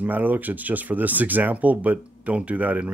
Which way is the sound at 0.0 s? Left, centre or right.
Centre.